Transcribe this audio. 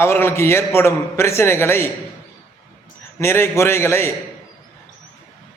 அவர்களுக்கு ஏற்படும் பிரச்சனைகளை, நிறை குறைகளை.